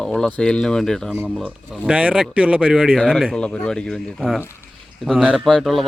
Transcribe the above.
ഉള്ള സെയിലിന് വേണ്ടിയിട്ടാണ് നമ്മൾ ഡയറക്റ്റ് ഉള്ള പരിപാടിയാണ് അല്ലേ? ഉള്ള പരിപാടിക്ക് വേണ്ടിയിട്ടാണ്. ഇത് നിരപ്പായിട്ടുള്ള.